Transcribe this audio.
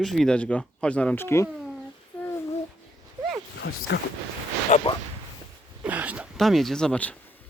Już widać go. Chodź na rączki. Chodź, skakuj. Opa. Chodź tam, tam jedzie, zobacz.